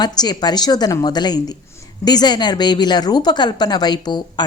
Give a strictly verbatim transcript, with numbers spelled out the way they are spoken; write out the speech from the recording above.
అమర్చే పరిశోధన మొదలైంది. డిజైనర్ బేబీల రూపకల్పన వైపు.